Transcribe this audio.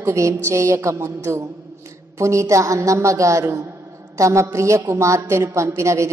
వేంచేయక ముందు పునీత అన్నమ్మ గారు తమ ప్రియ కుమార్తెను పంపిన.